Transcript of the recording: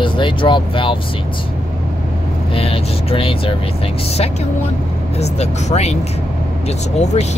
Is they drop valve seats and it just grenades everything. Second one is the crank gets overheated.